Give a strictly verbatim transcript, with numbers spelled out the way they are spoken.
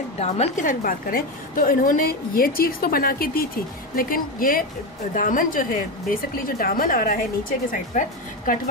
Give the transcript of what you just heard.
दामन की साइड बात करें तो इन्होंने ये चीज़ तो बना के दी थी, लेकिन ये दामन जो है बेसिकली जो दामन आ रहा है नीचे के साइड पर कट।